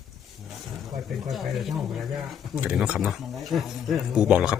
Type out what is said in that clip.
ค่อยเป็นค่อยไปเลยเท่ากันนะ ก็เดี๋ยวเนาะครับเนาะ ปูบอกแล้วครับ